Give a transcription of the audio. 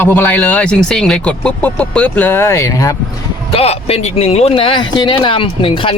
พวงมาลัยเลยซิ่งๆเลยกดปุ๊บปุ๊บปุ๊บปุ๊บเลยนะครับ ก็เป็นอีกหนึ่งรุ่นนะ ที่แนะนำหนึ่งคัน.